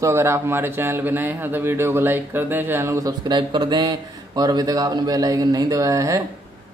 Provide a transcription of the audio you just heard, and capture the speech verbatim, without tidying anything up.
तो अगर आप हमारे चैनल पर नए हैं तो वीडियो को लाइक कर दें, चैनल को सब्सक्राइब कर दें और अभी तक आपने बेल आइकन नहीं दबाया है।